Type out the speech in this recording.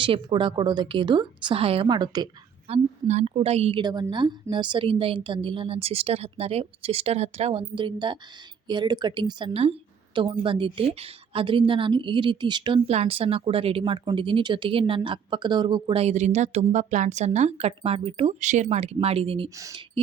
Shape ಕೂಡ ಕೊಡೋದಕ್ಕೆ ಇದು ಸಹಾಯ ಮಾಡುತ್ತೆ. ನಾನು ಕೂಡ ಈ ಗಿಡವನ್ನು ನರ್ಸರಿಯಿಂದ ಏನು ತಂದಿಲ್ಲ. ನನ್ನ ಸಿಸ್ಟರ್ ಹತ್ರ 1ರಿಂದ 2 ಕಟ್ಟಿಂಗ್ಸನ್ನು ತೊಗೊಂಡು ಬಂದಿದ್ದೆ. ಅದರಿಂದ ನಾನು ಈ ರೀತಿ ಇಷ್ಟೊಂದು ಪ್ಲಾಂಟ್ಸನ್ನು ಕೂಡ ರೆಡಿ ಮಾಡ್ಕೊಂಡಿದ್ದೀನಿ. ಜೊತೆಗೆ ನನ್ನ ಅಕ್ಕಪಕ್ಕದವ್ರಿಗೂ ಕೂಡ ಇದರಿಂದ ತುಂಬ ಪ್ಲಾಂಟ್ಸನ್ನು ಕಟ್ ಮಾಡಿಬಿಟ್ಟು ಶೇರ್ ಮಾಡಿದ್ದೀನಿ.